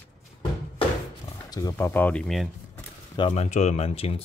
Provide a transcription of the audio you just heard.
这个包包里面这还蛮做的蛮精致。